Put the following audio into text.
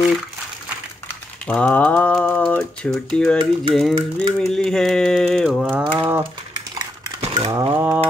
वाह, छोटी वाली जेम्स भी मिली है। वाह वाह।